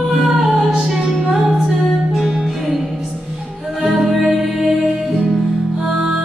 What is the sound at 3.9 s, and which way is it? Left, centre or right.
Music, centre.